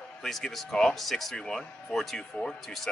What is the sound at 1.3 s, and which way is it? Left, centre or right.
A man's voice, centre.